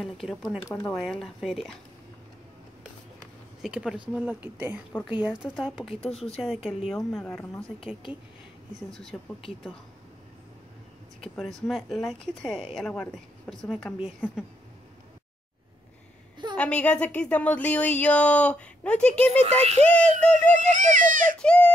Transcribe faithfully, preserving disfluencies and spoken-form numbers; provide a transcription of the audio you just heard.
Me la quiero poner cuando vaya a la feria. Así que por eso me la quité. Porque ya esto estaba poquito sucia de que el león me agarró no sé qué aquí. Y se ensució poquito. Así que por eso me la quité. Ya la guardé. Por eso me cambié. Amigas, aquí estamos Leo y yo. No sé qué me está haciendo. No sé qué me está haciendo.